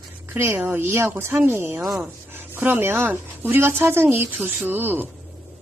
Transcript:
그래요. 2하고 3이에요. 그러면 우리가 찾은 이 두 수.